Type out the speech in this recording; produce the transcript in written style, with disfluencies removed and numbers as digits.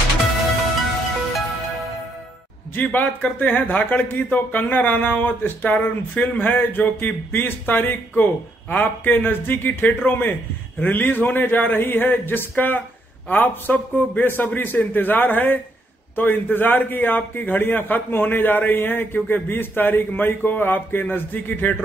जी बात करते हैं धाकड़ की, तो कंगना रानावत स्टारर फिल्म है जो कि 20 तारीख को आपके नजदीकी थिएटरों में रिलीज होने जा रही है, जिसका आप सबको बेसब्री से इंतजार है। तो इंतजार की आपकी घड़ियां खत्म होने जा रही हैं, क्योंकि 20 तारीख मई को आपके नजदीकी थिएटरों।